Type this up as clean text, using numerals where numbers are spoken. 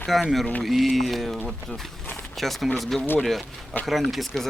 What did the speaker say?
Камеру, и вот в частном разговоре охранники сказали,